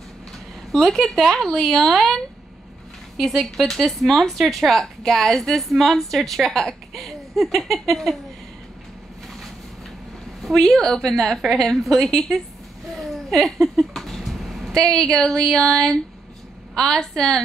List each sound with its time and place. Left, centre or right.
0.7 s a woman's voice: centre
3.2 s speech: centre
10.4 s a woman's voice: centre